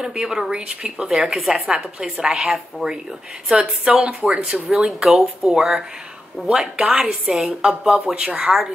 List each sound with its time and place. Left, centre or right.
0.0 s a woman's voice: centre
1.0 s a woman's voice: centre
2.2 s a woman's voice: centre
6.8 s speech: right
7.1 s a woman's voice: centre